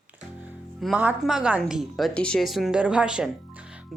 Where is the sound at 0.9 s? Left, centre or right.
Centre.